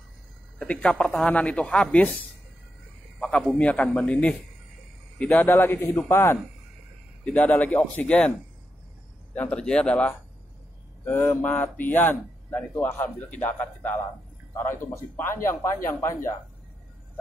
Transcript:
Ketika pertahanan itu habis, maka bumi akan mendidih. Tidak ada lagi kehidupan, tidak ada lagi oksigen. Yang terjadi adalah kematian, dan itu alhamdulillah tidak akan kita alami. Karena itu masih panjang, panjang, panjang.